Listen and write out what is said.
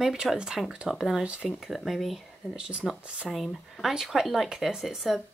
Maybe try it with a tank top, but then I just think that maybe then it's just not the same. I actually quite like this. It's a